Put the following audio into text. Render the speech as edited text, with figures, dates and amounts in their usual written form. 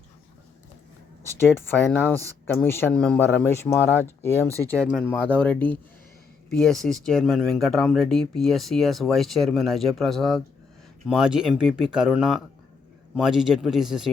State finance commission member Ramesh Maharaj, AMC chairman Madhav Reddy, PSC chairman Venkatramareddy, PSCS vice chairman Ajay Prasad, మాజీ MPP కరుణ, మాజీ ZPTC.